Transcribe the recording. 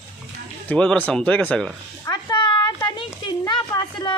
दिवसभर संपतोय का सगळं? आता आता निघतील ना 5ला.